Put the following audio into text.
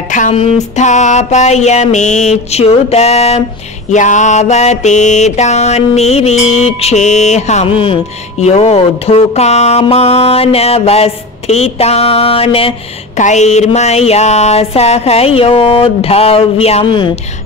रथं स्थापय मेच्युत यावतेतान्निरीक्षेऽहं योद्धुकामानवस्थितान् कैर्मया सह योद्धव्यम्।